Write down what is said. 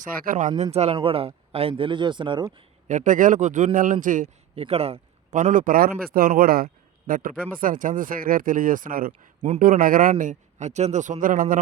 సహకారం అందించాలని కూడా ఆయన తెలియజేస్తున్నారు. ఎట్టకేలకు జూన్ నెల నుంచి ఇక్కడ పనులు ప్రారంభిస్తామని కూడా డాక్టర్ పెమ్మసాని చంద్రశేఖర్ గారు తెలియజేస్తున్నారు. గుంటూరు నగరాన్ని అత్యంత సుందర నందన.